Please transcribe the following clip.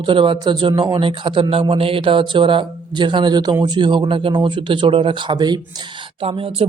কবুতরের বাচ্চার জন্য অনেক খাতারনাক, মানে এটা হচ্ছে ওরা যেখানে যত উঁচুই হোক না কেন উঁচুতে চড়ে ওরা খাবেই। তো আমি হচ্ছে।